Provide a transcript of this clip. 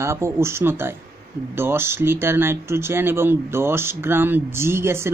চাপ ও উষ্ণতায় 10 litre nitrogen এবং 10 গ্রাম জি গ্যাসের।